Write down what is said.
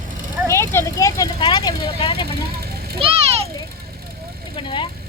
K சொல்லு, K சொல்லு. Karate பண்ணுவ, கராத்தே பண்ணு. எப்படி பண்ணுவ?